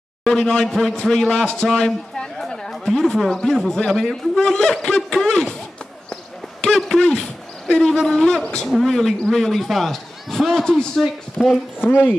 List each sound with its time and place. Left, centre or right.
0.2 s a man's voice: centre
6.6 s a sound: centre
8.0 s a man's voice: centre
8.6 s a man's voice: centre
8.9 s a man's voice: centre
11.8 s speech: left